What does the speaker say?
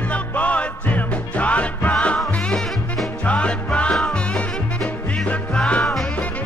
The boys Jim, Charlie Brown, Charlie Brown, he's a clown.